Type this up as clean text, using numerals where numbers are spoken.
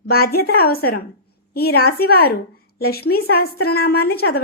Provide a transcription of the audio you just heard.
బాధ్యత అవసరం. ఈ రాశివారు లక్ష్మీ సహస్రనామాన్ని చదవండి.